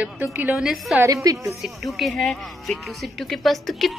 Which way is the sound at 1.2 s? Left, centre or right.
Right.